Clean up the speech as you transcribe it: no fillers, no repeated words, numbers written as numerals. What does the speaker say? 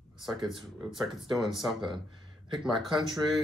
Looks like it's doing something. Pick my country.